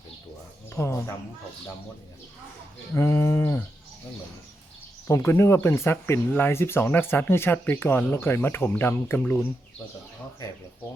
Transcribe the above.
เป็นตัว พ่อ ดำผมดำหมดเลย เออ มันเหมือน ผมก็นึกว่าเป็นซักเป็นลาย12นักษัตรให้ชัดไปก่อน แล้วก็มาถมดำกำลุน มันก็เขาแค่เป็นโค้ง